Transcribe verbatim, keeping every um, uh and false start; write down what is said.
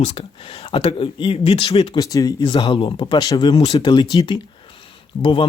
А так і від швидкості і загалом. По-перше, ви мусите летіти, бо вам.